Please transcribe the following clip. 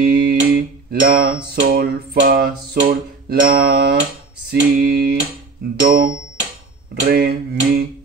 La, sol, fa, sol, la, si, do, re, mi.